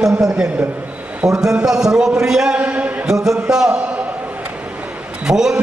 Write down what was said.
तंत्र के अंदर और जनता सर्वोपरि है। जो जनता बोल।